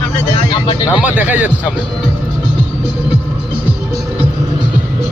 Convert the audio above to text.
Number দেখাই যাচ্ছে সামনে।